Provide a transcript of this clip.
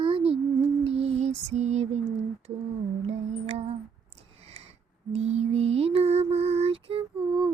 నిన్నే సేవింతునయ్యా. నీవే నా మార్గము.